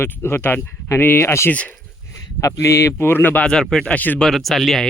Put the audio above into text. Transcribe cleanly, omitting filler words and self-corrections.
होतात आणि अशीच आपली पूर्ण बाजारपेठ अशीच भरत चालली आहे.